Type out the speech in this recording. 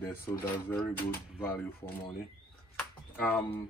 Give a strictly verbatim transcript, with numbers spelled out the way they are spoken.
There, so that's very good value for money. Um.